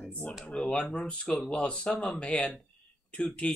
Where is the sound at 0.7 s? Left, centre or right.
Left.